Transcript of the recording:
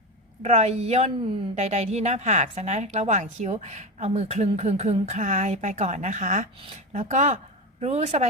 รอยย่นใด ๆ ที่หน้าผากนะระหว่างคิ้ว เอามือคลึงคลึงคลึงคลายไปก่อนนะคะ แล้วก็รู้สบาย